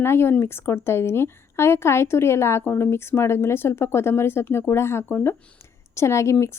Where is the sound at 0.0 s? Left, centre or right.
Left.